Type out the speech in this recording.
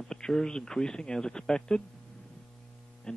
Temperatures increasing as expected. And